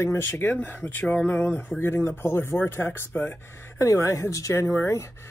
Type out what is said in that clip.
Michigan, which you all know we're getting the polar vortex, but anyway, it's January.